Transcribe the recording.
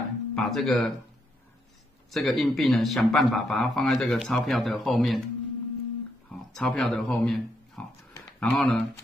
把这个硬币呢，想办法把它放在这个钞票的后面，好，钞票的后面，好，然后呢，